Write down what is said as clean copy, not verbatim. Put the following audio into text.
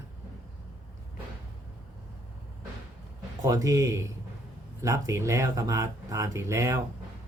คนที่ รับศีลแล้วสมาทานศีลแล้ว